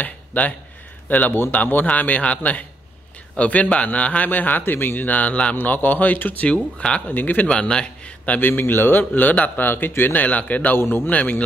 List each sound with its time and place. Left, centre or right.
0.0 s a man's voice: left
4.3 s a man's voice: left
6.4 s a man's voice: left
7.1 s a man's voice: left
7.4 s a man's voice: centre
8.4 s a man's voice: left
9.7 s speech: left
10.2 s a man's voice: left
10.8 s speech: left
11.1 s a man's voice: left